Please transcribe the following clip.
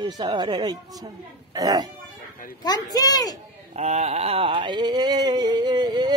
सरेछ। कान्छी।